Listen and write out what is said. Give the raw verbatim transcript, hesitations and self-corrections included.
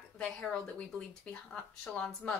The Herald that we believe to be Shallan's mother.